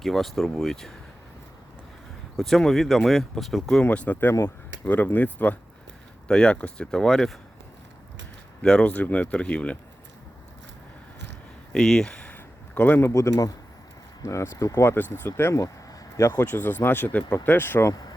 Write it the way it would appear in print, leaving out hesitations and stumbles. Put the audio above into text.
Які вас турбують. У цьому відео ми поспілкуємось на тему виробництва та якості товарів для роздрібної торгівлі. І коли ми будемо спілкуватися на цю тему, я хочу зазначити про те, що